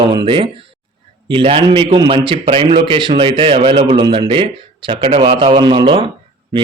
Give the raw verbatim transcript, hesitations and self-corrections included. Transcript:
ఉంది. ఈ ల్యాండ్ మీకు మంచి ప్రైమ్ లొకేషన్లో అయితే అవైలబుల్ ఉందండి. చక్కటి వాతావరణంలో.